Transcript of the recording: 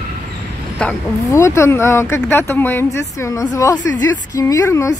Так, вот он, когда-то в моем детстве он назывался «Детский мир», но